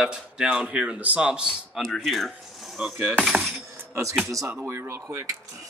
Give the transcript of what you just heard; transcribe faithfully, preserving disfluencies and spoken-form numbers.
Left down here in the sumps under here. Okay, let's get this out of the way real quick.